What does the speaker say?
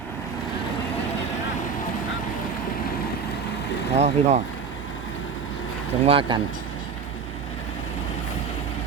อ๋อพี่น้อง จังว่ากัน